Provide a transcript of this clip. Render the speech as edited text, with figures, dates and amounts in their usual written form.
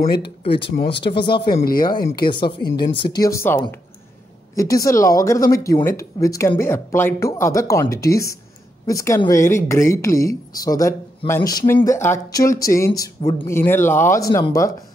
Unit which most of us are familiar in case of intensity of sound. It is a logarithmic unit which can be applied to other quantities which can vary greatly, so that mentioning the actual change would mean a large number.